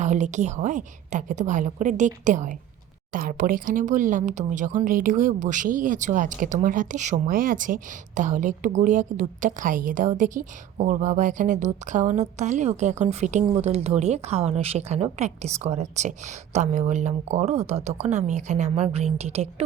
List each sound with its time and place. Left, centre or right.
0.0 s speech: right